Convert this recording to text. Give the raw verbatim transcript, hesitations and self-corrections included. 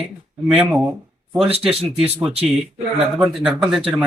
మేము police station తీసుకొచ్చి నిర్బంధ నిర్బంధించడం.